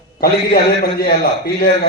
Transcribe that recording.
కలికిరి అదే పని చేయాలా, పీలేరు.